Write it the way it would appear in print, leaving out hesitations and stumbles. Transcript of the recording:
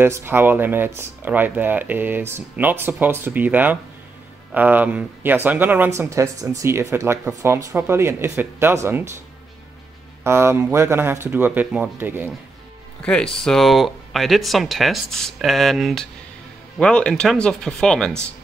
This power limit right there is not supposed to be there. Yeah, so I'm gonna run some tests and see if it like performs properly, and if it doesn't, we're gonna have to do a bit more digging. Okay, so I did some tests, and well, in terms of performance,